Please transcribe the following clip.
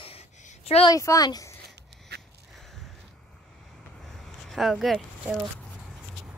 It's really fun. Oh, good. They will.